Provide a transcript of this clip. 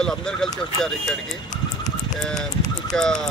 అందరు కలిసి వచ్చారు ఇక్కడికి. ఇంకా.